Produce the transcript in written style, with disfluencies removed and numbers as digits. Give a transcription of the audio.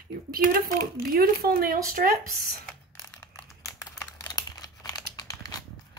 Your beautiful, beautiful nail strips.